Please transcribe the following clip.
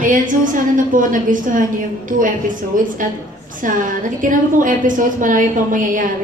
Ayan, so sana na po nagustuhan niyo yung two episodes at sa natitira pa pong episodes, marami pang mangyayari.